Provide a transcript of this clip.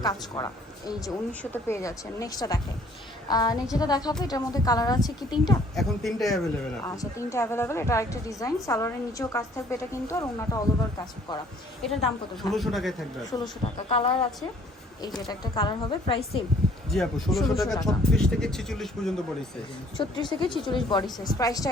কাজ করা। এই যে 1900-তে পেয়ে যাচ্ছেন। নেক্সটটা দেখে, নেক্সট যেটা দেখাবো, এটার মধ্যে কালার আছে কি তিনটা? এখন তিনটাই অ্যাভেলেবেল আছে। আচ্ছা, তিনটা অ্যাভেলেবেল। এটা আরেকটা ডিজাইন, সালোয়ারের নিচেও কাজ থাকবে এটা কিন্তু, আর ওড়নাটা অল ওভার কাজ করা। এটার দাম কত? 1600 টাকায় থাকবে। 1600 টাকা। কালার আছে, এই যেটা একটা কালার হবে, প্রাইস সেম। জি আপু, 1600 টাকা, 36 থেকে 46 পর্যন্ত বডি সাইজ। 36 থেকে 46 বডি সাইজ। প্রাইসটা।